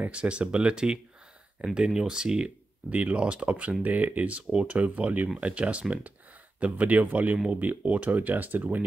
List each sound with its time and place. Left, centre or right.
0.1 s speech: right
2.9 s speech: right